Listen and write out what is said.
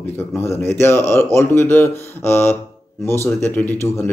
পাব্লিকক, নহয় জানো? এতিয়া অল টুগেডাৰ মোৰ ওচৰত এতিয়া 2200।